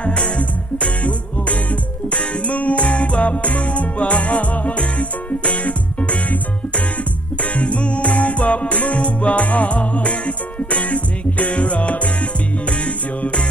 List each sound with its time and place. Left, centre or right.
0.0 s music: left
7.5 s music: left